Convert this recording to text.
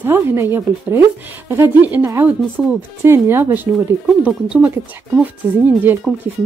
هنايا بال fraise. غادي نعاود نصوب الثانية باش نوريكم. Donc نتوما كتحكموا في التزيين ديالكم كيف.